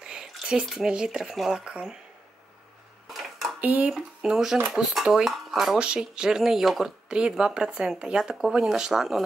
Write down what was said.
200 мл молока. И нужен густой, хороший, жирный йогурт 3,2%. Я такого не нашла, но